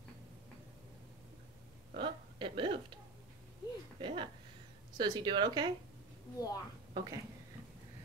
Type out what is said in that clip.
Oh, it moved. Yeah. Yeah. So is he doing okay? Yeah. Okay.